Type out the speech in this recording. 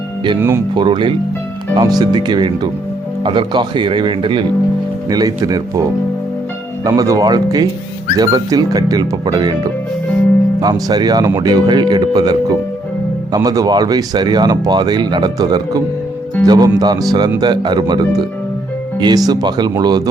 என்னும் பொருளில் நாம் சிந்திக்க வேண்டும். அதற்காக இறைவேண்டலில் நிலைத்து நிற்போம். நமது வாழ்க்கை ஜெபத்தில் கட்டியெழுப்பப்பட வேண்டும். நாம் சரியான முடிவுகள் எடுப்பதற்கும் நமது வாழ்வை சரியான பாதையில் நடத்துவதற்கும் ஜெபம்தான் சிறந்த அருமருந்து. இயேசு பகல் முழுவதும்.